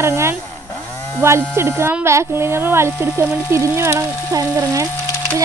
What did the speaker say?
കറങ്ങാൻ വലിച്ചെടുക്കണം. Vacuum cleaner വലിച്ചെടുക്കാൻ വേണ്ടി തിരിഞ്ഞ് വേണം ഫാൻ കറങ്ങാൻ.